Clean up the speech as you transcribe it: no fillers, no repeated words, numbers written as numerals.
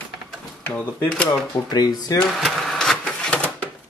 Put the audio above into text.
Now the paper output tray is here.